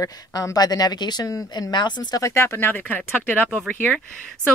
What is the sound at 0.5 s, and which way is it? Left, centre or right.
Speech, left.